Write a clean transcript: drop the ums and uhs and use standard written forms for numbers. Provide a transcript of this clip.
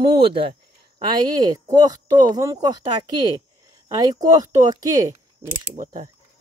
Muda. Aí, cortou, vamos cortar aqui. Aí, cortou aqui. Deixa eu botar.